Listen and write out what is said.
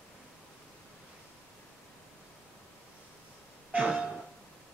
(no speech)